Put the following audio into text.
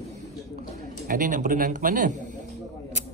Adik nak berenang ke mana?